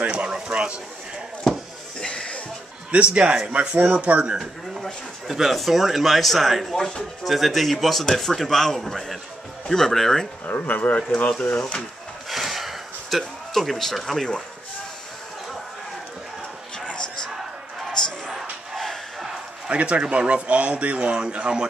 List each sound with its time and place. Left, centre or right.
0.1 s a sound: right
1.5 s a sound: centre
2.0 s music: left
2.9 s a man's voice: right
3.7 s speech: right
5.3 s a man's voice: centre
6.7 s speech: centre
7.2 s a man's voice: centre
10.4 s speech: left
12.3 s gasp: centre
13.5 s speech: centre
16.8 s a sound: left
18.8 s battle cry: centre
19.7 s a man's voice: right